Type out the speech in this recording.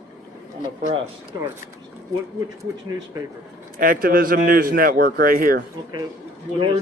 I'm a press. Start. Which newspaper? Activism News Network right here. Okay. What is